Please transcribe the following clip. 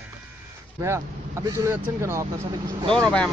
ভাইয়া, আপনি চলে যাচ্ছেন কেন? আপনার সাথে কিছু ভাই।